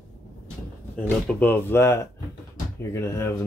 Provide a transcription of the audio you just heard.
And up above that, you're going to have